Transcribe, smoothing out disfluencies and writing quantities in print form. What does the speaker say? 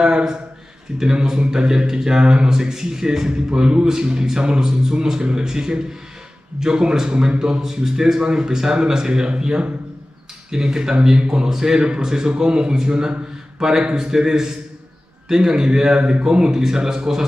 Si tenemos un taller que ya nos exige ese tipo de luz, si utilizamos los insumos que nos exigen. Yo, como les comento, si ustedes van empezando en la serigrafía, tienen que también conocer el proceso, cómo funciona, para que ustedes tengan idea de cómo utilizar las cosas.